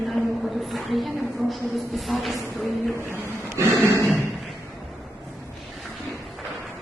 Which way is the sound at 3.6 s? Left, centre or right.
Right.